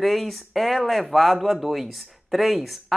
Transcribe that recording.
3 elevado a 2. 3